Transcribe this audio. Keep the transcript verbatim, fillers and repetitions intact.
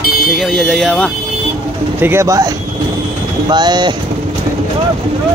ठीक है भैया, जाइए वहाँ। ठीक है, बाय बाय।